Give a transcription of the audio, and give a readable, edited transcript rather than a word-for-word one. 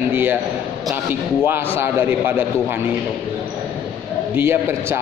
Dia, tapi kuasa daripada Tuhan itu. Dia percaya.